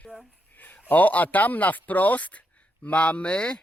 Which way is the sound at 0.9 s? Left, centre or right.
Left.